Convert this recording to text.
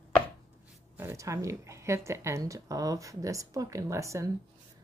By the time you hit the end of this book in less than